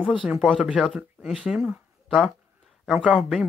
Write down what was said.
Luvas e um porta-objeto em cima, tá? É um carro bem